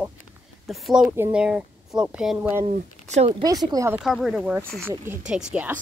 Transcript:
The float in there, float pin when... So basically how the carburetor works is it takes gas.